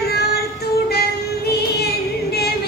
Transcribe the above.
നാൾ തുടങ്ങി എന്റെ.